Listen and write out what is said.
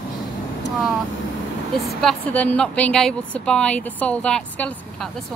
Oh, this is better than not being able to buy the sold out skeleton cat. This